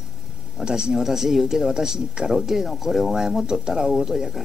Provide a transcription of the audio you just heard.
私に渡せ言うけど、私にかろうけれども、これお前持っとったら大事やから。